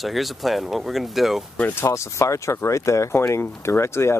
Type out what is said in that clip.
So here's the plan. What we're going to do, we're going to toss the fire truck right there, pointing directly at